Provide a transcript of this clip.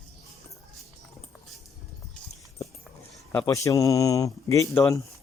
Tapos yung gate doon.